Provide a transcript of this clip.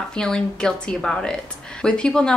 Feeling guilty about it. With people now